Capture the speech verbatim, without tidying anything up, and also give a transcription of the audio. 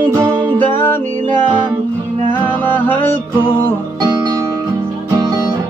Buong dami ng minamahal ko.